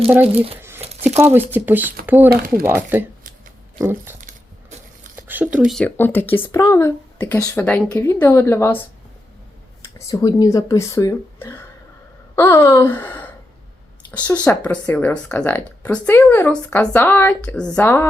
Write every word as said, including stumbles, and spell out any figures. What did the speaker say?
Раді цікавості порахувати. От. Так що, друзі, отакі справи. Таке швиденьке відео для вас сьогодні записую. А, що ще просили розказати? Просили розказати за.